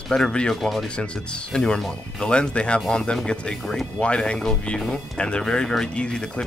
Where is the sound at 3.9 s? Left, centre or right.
Centre.